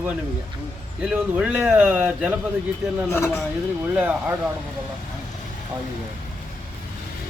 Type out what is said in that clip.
ನಿಮಗೆ ಎಲ್ಲಿ ಒಂದು ಒಳ್ಳೆಯ ಜನಪದ ಗೀತೆಯನ್ನು ನಮ್ಮ ಎದುರಿಗೆ ಒಳ್ಳೆಯ ಹಾಡು ಹಾಡ್ಬೋದಲ್ಲ. ಆಗಿದೆ.